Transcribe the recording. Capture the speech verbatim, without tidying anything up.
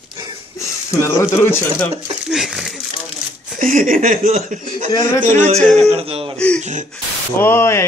La retrucha, ¿no? La retrucha. Oye.